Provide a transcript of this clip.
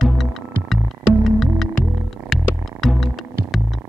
(no speech)